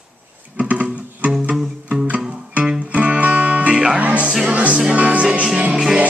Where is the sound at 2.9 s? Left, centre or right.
Right.